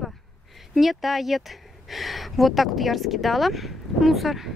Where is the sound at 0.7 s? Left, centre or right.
Centre.